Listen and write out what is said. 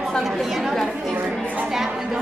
On the piano. That one.